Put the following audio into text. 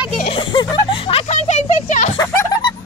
I can't take picture.